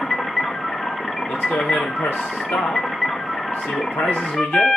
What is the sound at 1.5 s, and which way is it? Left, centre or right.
Speech, centre.